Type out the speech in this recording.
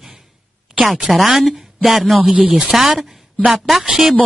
که اکثراً در ناحیه سر و بخش.